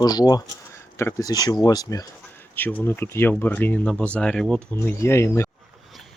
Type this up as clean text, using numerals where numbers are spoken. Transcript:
Peugeot 3008. Чи вони тут є в Берліні на базарі? От вони є, і них.